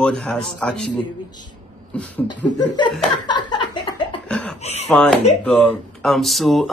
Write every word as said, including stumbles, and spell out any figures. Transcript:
God has actually fine, but I'm so.